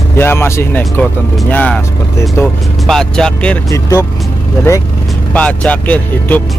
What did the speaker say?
Ya masih nego tentunya seperti itu. Pajakir hidup, jadi pajakir hidup.